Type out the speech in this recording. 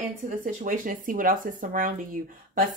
Into the situation and see what else is surrounding you. But